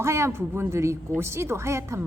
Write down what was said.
하얀 부분들이 있고 씨도 하얗단.